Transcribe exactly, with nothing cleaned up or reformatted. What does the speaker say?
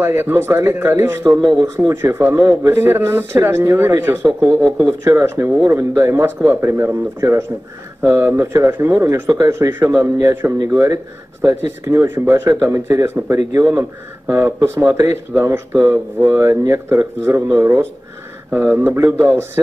Ну, коли- количество новых случаев, оно примерно на сильно не увеличилось, около, около вчерашнего уровня, да, и Москва примерно на вчерашнем, на вчерашнем уровне, что, конечно, еще нам ни о чем не говорит. Статистика не очень большая, там интересно по регионам посмотреть, потому что в некоторых взрывной рост наблюдался.